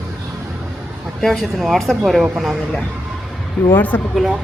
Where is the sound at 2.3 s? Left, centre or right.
Centre.